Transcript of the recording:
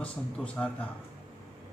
સંતોષાતા.